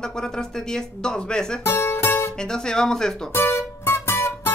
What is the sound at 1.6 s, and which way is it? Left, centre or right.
Music, left.